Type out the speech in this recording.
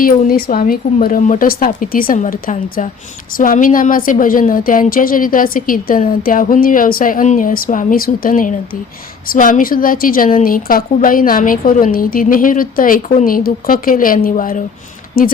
येऊनी स्वामी कुंभार मठ स्थापिती समर्थांचा. स्वामी नामाचे भजन, त्यांच्या चरित्राचे कीर्तन, त्याहुनी व्यवसाय अन्य स्वामी सुत नेणती. स्वामी सुताची जननी काकूबाई नामे करोनी, तिने हे वृत्त ऐकोनी दुःख केले अनिवार. निज.